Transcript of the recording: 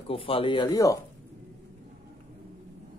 Que eu falei ali, ó.